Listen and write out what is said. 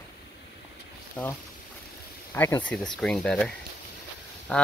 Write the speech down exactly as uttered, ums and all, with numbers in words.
So I can see the screen better.